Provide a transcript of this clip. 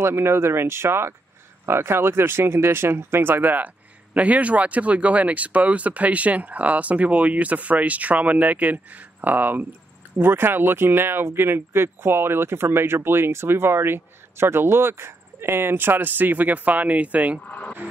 Let me know they're in shock, kind of look at their skin condition, things like that. Now here's where I typically go ahead and expose the patient. Some people will use the phrase trauma naked. We're kind of looking now, we're getting good quality, looking for major bleeding. So we've already started to look and try to see if we can find anything.